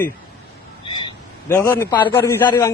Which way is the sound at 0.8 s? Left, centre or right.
Centre.